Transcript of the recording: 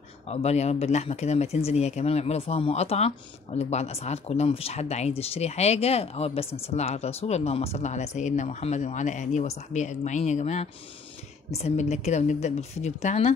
عقبال يا رب اللحمة كده ما تنزل هي كمان ويعملوا فيها مقاطعه. أقول لك بقى الأسعار كلها، مفيش حد عايز يشتري حاجة. أول بس نصلي على الرسول، اللهم صل على سيدنا محمد وعلى اله وصحبه أجمعين. يا جماعة نسمي لك كده ونبدا بالفيديو بتاعنا.